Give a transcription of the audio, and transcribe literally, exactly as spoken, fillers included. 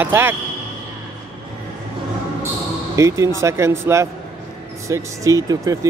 Attack. eighteen seconds left. sixty to fifty.